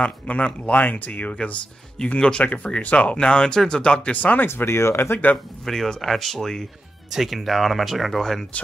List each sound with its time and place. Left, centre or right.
0.0 s speech: left
0.7 s speech: left
2.4 s speech: left
3.2 s speech: left
4.2 s speech: left
4.5 s speech: left
5.7 s speech: centre